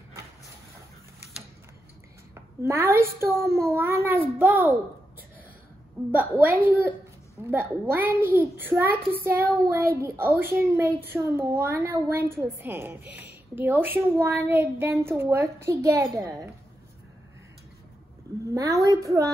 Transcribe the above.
Maui stole Moana's boat, but when he tried to sail away, the ocean made sure Moana went with him. The ocean wanted them to work together. Maui.